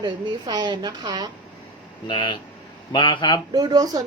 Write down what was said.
หรือมีแฟนนะคะ นะ มาครับ ดูดวงส่วน